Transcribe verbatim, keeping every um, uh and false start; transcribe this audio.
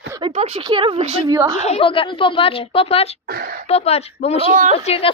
Oj, pak siekiera wykrzywiła. Poka- popatrz, popatrz, popatrz, bo musi to cieka.